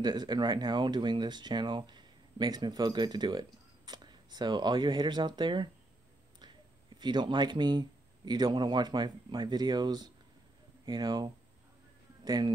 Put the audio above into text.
And right now, doing this channel makes me feel good to do it. So all you haters out there, if you don't like me, you don't want to watch my videos, you know, then.